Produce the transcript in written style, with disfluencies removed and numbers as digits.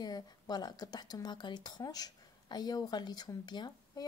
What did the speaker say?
Voilà، قطعتهم هكا les tranches ايا وغليتهم bien.